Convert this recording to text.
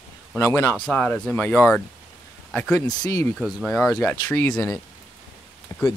When I went outside, I was in my yard. I couldn't see because my yard's got trees in it. I couldn't.